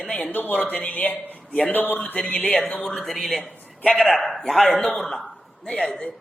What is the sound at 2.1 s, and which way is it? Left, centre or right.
Speech, left.